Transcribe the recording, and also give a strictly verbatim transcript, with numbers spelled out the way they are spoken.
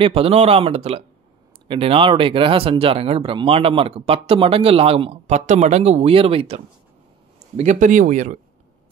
பதினோராம் இடத்துல இன்றைய நாளுடைய கிரக சஞ்சாரங்கள் பிரம்மாண்டமாக இருக்குது. பத்து மடங்கு லாபம், பத்து மடங்கு உயர்வை தரும், மிகப்பெரிய உயர்வு.